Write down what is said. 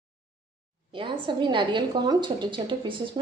यहाँ सभी नारियल को हम छोटे छोटे पीसेस में।